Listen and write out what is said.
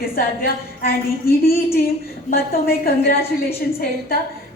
ಸಾಧ್ಯ. ಆ್ಯಂಡ್ ಈ ಇಡೀ ಟೀಮ್ ಮತ್ತೊಮ್ಮೆ ಕಂಗ್ರ್ಯಾಚುಲೇಷನ್ಸ್ ಹೇಳ್ತಾ.